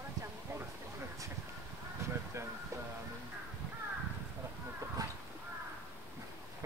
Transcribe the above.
ちゃん見たりした。オラちゃんさ、あら、乗ったか。